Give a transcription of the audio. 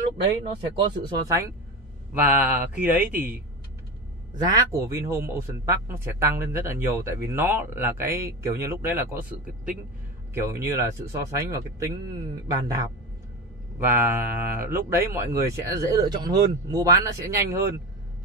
Lúc đấy nó sẽ có sự so sánh và khi đấy thì giá của Vinhomes Ocean Park nó sẽ tăng lên rất là nhiều, tại vì nó là cái kiểu như lúc đấy là có sự cái tính kiểu như là sự so sánh và cái tính bàn đạp, và lúc đấy mọi người sẽ dễ lựa chọn hơn, mua bán nó sẽ nhanh hơn.